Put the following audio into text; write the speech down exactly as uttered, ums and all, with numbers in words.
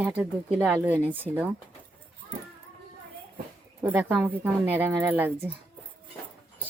হাটে দু কিলো আলু এনেছিল। তো দেখো আমাকে কেমন ন্যাড়া ম্যাড়া লাগছে।